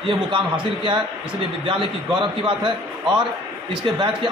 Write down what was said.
ये मुकाम हासिल किया है। इसलिए विद्यालय की गौरव की बात है। और इसके बैच के।